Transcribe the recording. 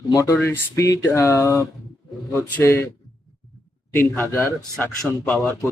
মোটরের স্পিড হচ্ছে 3000, সাকশন পাওয়ার।